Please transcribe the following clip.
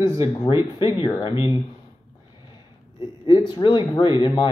This is a great figure. I mean, it's really great in my